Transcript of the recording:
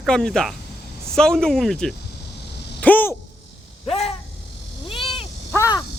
갑니다. Sound of Music. 도! 레! 미! 파!